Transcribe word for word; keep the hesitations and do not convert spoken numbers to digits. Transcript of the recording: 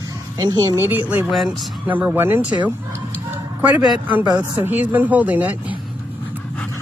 And he immediately went number one and two, quite a bit on both. So he's been holding it.